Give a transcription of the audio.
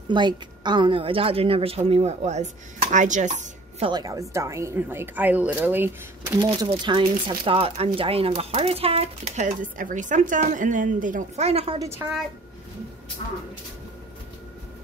Like, I don't know, a doctor never told me what it was. I just felt like I was dying. Like, I literally multiple times have thought I'm dying of a heart attack because it's every symptom, and then they don't find a heart attack.